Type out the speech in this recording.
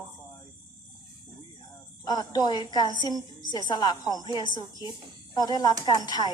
โดยการสิ้นเสียสละของพระเยซูคริสต์เราได้รับการไถ่